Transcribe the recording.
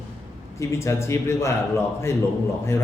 ที่มิจฉาชีพเรียกว่าหลอกให้หลงหลอกให้